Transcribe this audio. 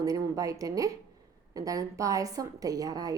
മുമ്പായിട്ട് തന്നെ എന്താണ് പായസം തയ്യാറായി.